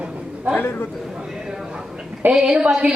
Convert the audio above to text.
ಏ, ಏನು ಬಾಕಿ.